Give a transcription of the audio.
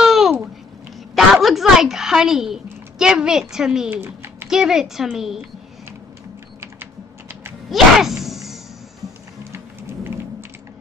That looks like honey. Give it to me. Give it to me. Yes!